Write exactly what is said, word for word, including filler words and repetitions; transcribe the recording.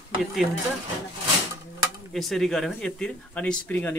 यति हुन्छ। यसरी गऱ्यो भने यति, अनि स्प्रिङ अनि।